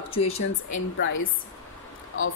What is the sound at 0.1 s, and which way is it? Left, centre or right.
Speech, centre.